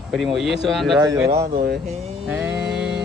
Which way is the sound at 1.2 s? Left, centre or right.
Right.